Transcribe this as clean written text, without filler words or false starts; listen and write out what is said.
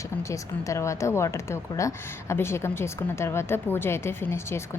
చేసుకున్న తర్వాత వాటర్తో కూడా అభిషేకం చేసుకున్న తర్వాత పూజ అయితే ఫినిష్ చేసుకున్నాను.